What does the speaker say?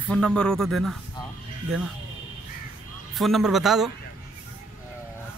Phone number हो तो देना। हाँ देना, फ़ोन नंबर बता दो।